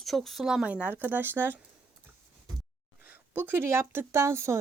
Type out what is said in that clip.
Çok sulamayın arkadaşlar. Bu kürü yaptıktan sonra.